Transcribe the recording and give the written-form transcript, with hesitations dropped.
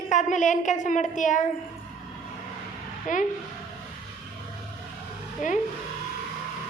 ಆದಮೇಲೆ ಏನು ಕೆಲಸ ಮಾಡ್ತೀಯಾ? ಹ್ಞೂ ಹ್ಞೂ.